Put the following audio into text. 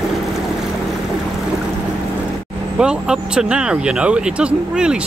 Well, up to now, you know, it doesn't really